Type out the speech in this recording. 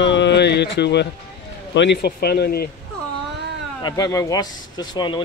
YouTuber. Only for fun, only. I bought my watch, this one.